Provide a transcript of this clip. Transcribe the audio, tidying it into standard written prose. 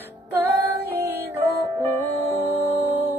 Panginoon.